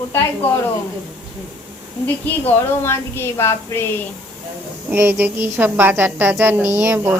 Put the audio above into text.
কোথায় গরম, কিন্তু কি গরম আজকে, বাপরে। এই যে কি সব বাজার টাজার নিয়ে।